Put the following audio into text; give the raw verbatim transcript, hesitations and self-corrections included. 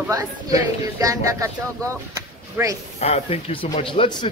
Of us here in Uganda, Katogo, Grace. Ah, thank you so much. Let's sit.